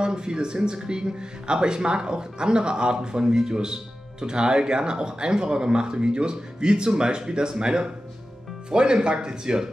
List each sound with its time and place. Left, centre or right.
0.0 s speech: right